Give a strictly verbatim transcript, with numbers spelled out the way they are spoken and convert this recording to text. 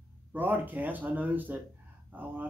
Broadcast, I noticed that uh, when I